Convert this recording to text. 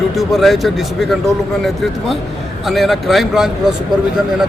Duty ઉપર રહે છે ડીસીપી કંટ્રોલ રૂમના નેતૃત્વમાં અને એના ક્રાઇમ બ્રાન્ચ પૂરા સુપરવિઝન એના.